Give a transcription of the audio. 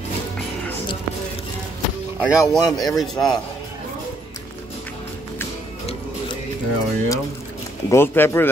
I got one of every sauce. Hell yeah. Ghost pepper.